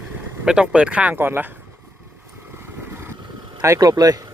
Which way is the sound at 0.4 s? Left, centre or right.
Centre.